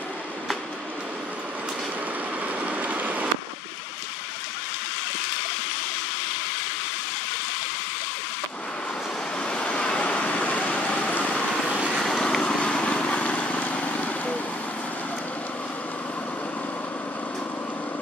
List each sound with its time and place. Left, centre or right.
2.4 s vehicle: right
9.4 s vehicle: left
12.2 s vehicle: left
13.5 s vehicle: left